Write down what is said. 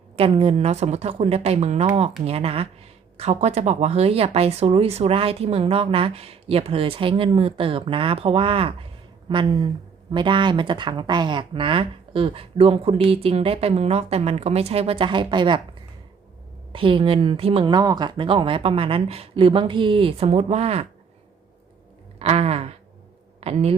การเงินเนาะสมมติถ้าคุณได้ไปเมืองนอกเงี้ยนะเขาก็จะบอกว่าเฮ้ยอย่าไปสุรุ่ยสุร่ายที่เมืองนอกนะ อย่าเผลอใช้เงินมือเติบนะ เพราะว่า มันไม่ได้มันจะถังแตกนะเออดวงคุณดีจริงได้ไปเมืองนอก แต่มันก็ไม่ใช่ว่าจะให้ไปแบบ เทเงินที่เมืองนอกอะนึกออกไหมประมาณนั้น หรือบางทีสมมุติว่า อันนี้